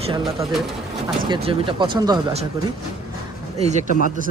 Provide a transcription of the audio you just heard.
ইনশাআল্লাহ তাদের আজকের জমিটা পছন্দ হবে আশা করি। এই যে একটা মাদ্রাসা।